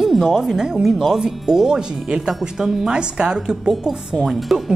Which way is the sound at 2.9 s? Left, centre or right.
Centre.